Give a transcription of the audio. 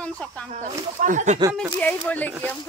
कौन सा काम करें? मम्मी जी यही बोलेगी हम।